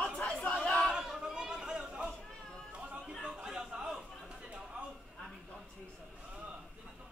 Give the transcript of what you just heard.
左手高翻打右手，左手 keep 高打右手，隻右勾。 I mean, don't chase.